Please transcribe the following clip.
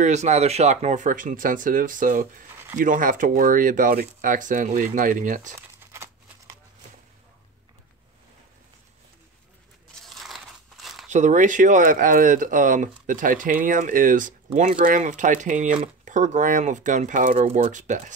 Is neither shock nor friction sensitive, so you don't have to worry about accidentally igniting it. So the ratio I've added the titanium is 1 gram of titanium per gram of gunpowder works best.